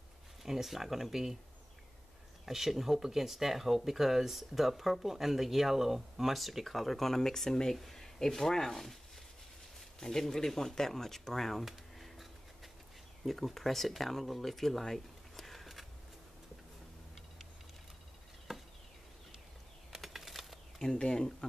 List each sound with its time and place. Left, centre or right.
0.4 s speech: centre
2.4 s speech: centre
9.9 s speech: centre
11.6 s a sound: centre
13.2 s speech: centre
18.5 s chop: centre
19.9 s a sound: centre
20.8 s speech: centre